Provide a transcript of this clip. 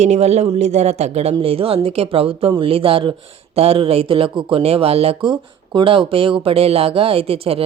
దీనివల్ల ఉల్లి ధర తగ్గడం లేదు. అందుకే ప్రభుత్వం ఉల్లిదారు రైతులకు, కొనే వాళ్లకు కూడా ఉపయోగపడేలాగా అయితే చర్యలు.